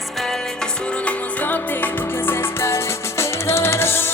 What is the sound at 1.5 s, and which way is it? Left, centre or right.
Music, left.